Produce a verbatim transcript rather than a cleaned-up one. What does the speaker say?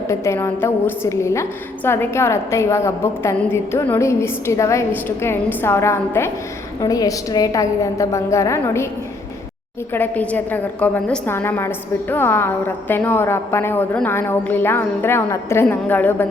ಕಟ್ಟುತ್ತೇನೋ ಅಂತ ಊರ್ಸಿರ್ಲಿಲ್ಲ. ಸೊ ಅದಕ್ಕೆ ಅವ್ರ ಅತ್ತೆ ಇವಾಗ ಹಬ್ಬಕ್ಕೆ ತಂದಿತ್ತು. ನೋಡಿ, ಇವಿಷ್ಟಿದ್ದಾವೆ, ಇವಿಷ್ಟಕ್ಕೆ ಎಂಟು ಸಾವಿರ ಅಂತೆ. ನೋಡಿ ಎಷ್ಟು ರೇಟ್ ಆಗಿದೆ ಅಂತ ಬಂಗಾರ. ನೋಡಿ, ಈ ಕಡೆ ಪಿ ಜಿ ಹತ್ರ ಕರ್ಕೊಬಂದು ಸ್ನಾನ ಮಾಡಿಸ್ಬಿಟ್ಟು ಅವ್ರ ಅತ್ತೆನೂ ಅವ್ರ ಅಪ್ಪನೇ ಹೋದರು, ನಾನು ಹೋಗಲಿಲ್ಲ. ಅಂದರೆ ಅವ್ನ ಹತ್ರ ನಂಗೆ ಅಳು ಬಂದು.